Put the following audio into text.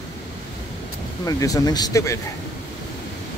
I'm gonna do something stupid.